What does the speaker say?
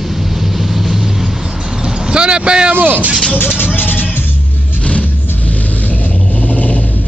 Turn that BAM up.